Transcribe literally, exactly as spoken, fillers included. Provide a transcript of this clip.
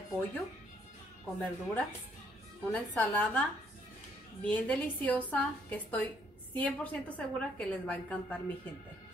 Pollo con verduras, una ensalada bien deliciosa que estoy cien por ciento segura que les va a encantar, mi gente.